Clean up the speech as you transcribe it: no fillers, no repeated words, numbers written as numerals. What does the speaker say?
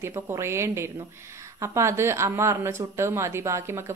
എത്തിയപ്പോൾ കുറേ ഉണ്ടായിരുന്നു. അപ്പം അത് അമ്മ പറഞ്ഞു ചുട്ടത് മതി, ബാക്കി നമുക്ക്.